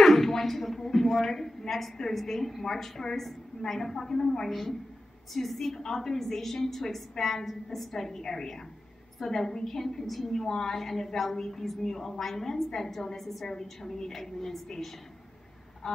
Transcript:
We're going to the full board next Thursday, March 1st, 9 o'clock in the morning, to seek authorization to expand the study area so that we can continue on and evaluate these new alignments that don't necessarily terminate at Union Station.